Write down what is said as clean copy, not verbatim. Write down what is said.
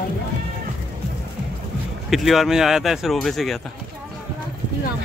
पिछली बार मैं आया था ऐसे रोपवे से गया था।